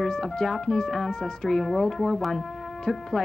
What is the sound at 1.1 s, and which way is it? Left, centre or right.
Speech, centre.